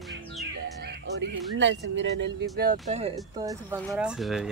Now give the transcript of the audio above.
Original se mira en el video todo ese panorama. Se ve.